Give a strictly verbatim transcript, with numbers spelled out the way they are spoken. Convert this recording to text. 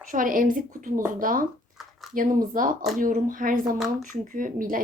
Şöyle emzik kutumuzu da yanımıza alıyorum her zaman. Çünkü Mila